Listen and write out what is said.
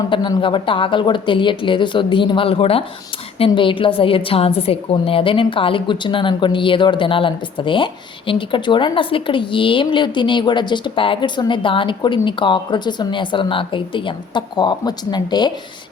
ఉంటున్నాను కాబట్టి ఆకలి కూడా తెలియట్లేదు. సో దీనివల్ల కూడా నేను వెయిట్ లాస్ అయ్యే ఛాన్సెస్ ఎక్కువ ఉన్నాయి. అదే నేను ఖాళీగా కూర్చున్నాను అనుకోండి, ఏదో ఒకటి తినాలనిపిస్తుంది. ఇంక ఇక్కడ చూడండి, అసలు ఇక్కడ ఏం లేవు తినేవి కూడా, జస్ట్ ప్యాకెట్స్ ఉన్నాయి. దానికి కూడా ఇన్ని కాక్రోచెస్ ఉన్నాయి. అసలు నాకైతే ఎంత కోపం వచ్చిందంటే.